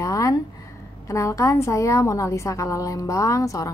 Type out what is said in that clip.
Kenalkan, saya Monalisa Kalalembang, seorang